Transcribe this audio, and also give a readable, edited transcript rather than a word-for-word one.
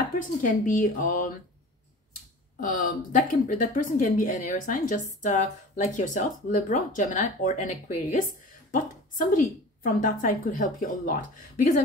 That person can be that person can be an air sign, just like yourself, Libra, Gemini, or an Aquarius. But somebody from that side could help you a lot, because I